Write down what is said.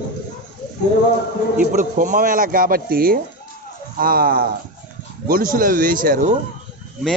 ఇప్పుడు కుంభమేళ కాబట్టి ఆ గొలుసులు అవి వేశారు.